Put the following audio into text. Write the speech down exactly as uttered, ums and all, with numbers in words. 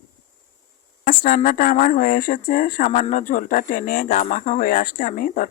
মাছ রান্নাটা আমার হয়ে এসেছে। সামান্য ঝোলটা টেনে গা মাখা হয়ে আসতে আমি।